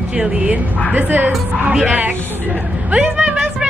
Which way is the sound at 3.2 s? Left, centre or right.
Centre.